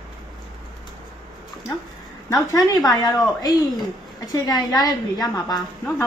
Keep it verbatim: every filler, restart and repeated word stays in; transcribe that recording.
နော်နောက်ချမ်းနေပါရတော့အဲ့အခြေခံရတဲ့လူတွေရမှာပါနော်။